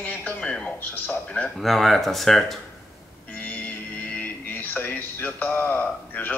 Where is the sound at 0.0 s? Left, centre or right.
Centre.